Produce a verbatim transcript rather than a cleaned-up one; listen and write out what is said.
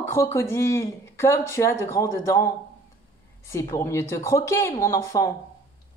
Crocodile, comme tu as de grandes dents. C'est pour mieux te croquer, mon enfant.